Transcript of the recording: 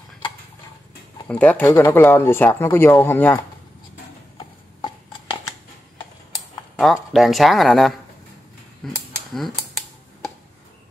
Mình test thử coi nó có lên và sạc nó có vô không nha. Đó, đèn sáng rồi nè anh em.